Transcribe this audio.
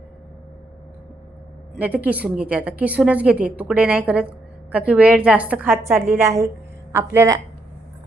नाही तर किसून घेते. आता किसूनच घेते, तुकडे नाही करत, का की वेळ जास्त खात चाललेला आहे आपल्याला.